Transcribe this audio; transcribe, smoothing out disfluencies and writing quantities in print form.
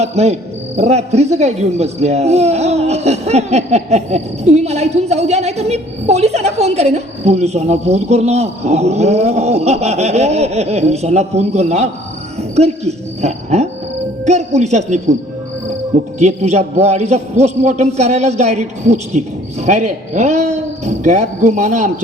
नाही, रात्रीचं काय घेऊन बसल्या? तुम्ही मला इथून जाऊ द्या, नाही तर मी पोलिसांना फोन करेन हं. पोलिसांना फोन करणार? पोलिसांना फोन करणार? कर की, हा? कर पोलिसांनी फोन. मग ते तुझ्या बॉडीचा पोस्टमॉर्टम करायलाच डायरेक्ट पोचतील. काय रे? गॅप गुमाना आमच्या.